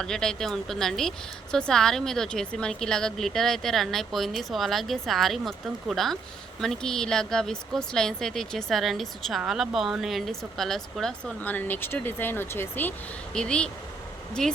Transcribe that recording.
Georgette అయితే ఉంటుందండి. So sari మీద వచ్చేసి మనకి ఇలాగ గ్లిటర్ అయితే రన్ అయిపోయింది. సో అలాగే శారీ మొత్తం కూడా మనకి ఇలాగా విస్కోస్ లైన్స్ అయితే ఇచ్చేసారండి. సో చాలా బాగున్నాయండి. సో కలర్స్ కూడా. సో మన నెక్స్ట్ డిజైన్ వచ్చేసి ఇది. జీ.